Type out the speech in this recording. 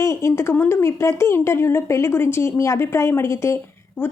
ఇంతకు ముందు మీ ప్రతి ఇంటర్వ్యూలో పెళ్లి గురించి మీ అభిప్రాయం అడిగితే.